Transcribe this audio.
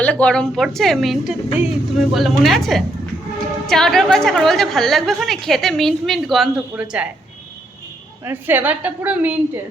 বলে গরম পড়ছে, মিন্ট দিই, তুমি বললে মনে আছে? চা অর্ডার করেছে, এখন বলছে ভালো লাগবে ওখানে খেতে, মিন্ট মিন্ট গন্ধ পুরো চায়, মানে ফ্লেভারটা পুরো মিন্টের।